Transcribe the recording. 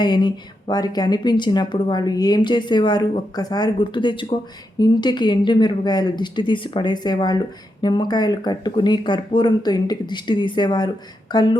అని వారికి అనిపించినప్పుడు వాళ్ళు ఏం చేసేవారు? ఒక్కసారి గుర్తు తెచ్చుకో. ఇంటికి ఎండుమిరపకాయలు దిష్టి తీసి పడేసేవాళ్ళు. నిమ్మకాయలు కట్టుకుని కర్పూరంతో ఇంటికి దిష్టి తీసేవారు. కళ్ళు.